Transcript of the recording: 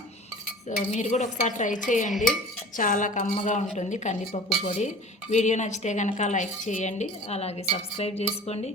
So మీరు కూడా ఒకసారి ట్రై చేయండి, చాలా కమ్మగా ఉంటుంది కందిపప్పు పొడి. వీడియో నచ్చితే కనుక లైక్ చేయండి, అలాగే సబ్స్క్రైబ్ చేసుకోండి.